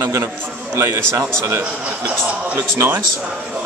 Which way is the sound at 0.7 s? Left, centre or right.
Right.